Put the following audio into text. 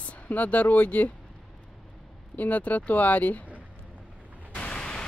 На дороге и на тротуаре.